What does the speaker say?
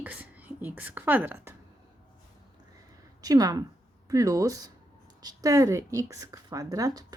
X, x kwadrat. Czyli mam plus 4x kwadrat.